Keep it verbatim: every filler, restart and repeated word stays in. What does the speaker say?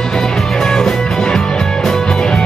(no speech)